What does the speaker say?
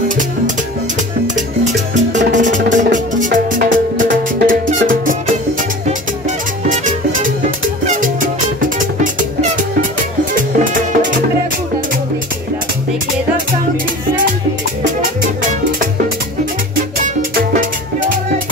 Me preguntan dónde queda San Vicente.